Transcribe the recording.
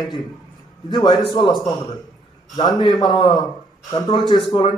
ఇది వైరస్ వల్ల వస్తూ ఉంటుంది. దాన్ని మనం కంట్రోల్ చేసుకోవాలంటే.